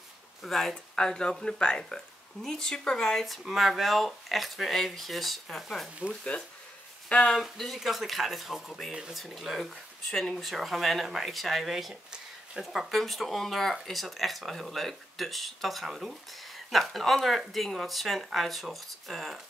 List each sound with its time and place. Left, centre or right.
0.4 s speech: centre
7.1 s speech: centre
7.3 s speech: centre
8.9 s speech: centre
10.5 s speech: centre
12.9 s speech: centre